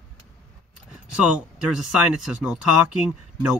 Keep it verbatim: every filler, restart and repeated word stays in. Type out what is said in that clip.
So there's a sign that says no talking, no